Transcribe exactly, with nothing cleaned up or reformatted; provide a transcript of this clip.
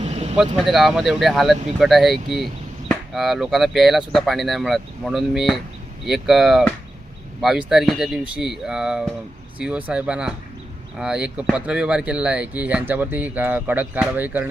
खूपच म्हणजे गावामध्ये एवढी हालत बिकट आहे की अ, लोकांना प्यायलासुद्धा पाणी नाही मिळत. म्हणून मी एक बावीस तारखेच्या दिवशी सी ओ साहेबांना अ, एक पत्रव्यवहार केलेला आहे की ह्यांच्यावरती क- कडक कारवाई करण्यात.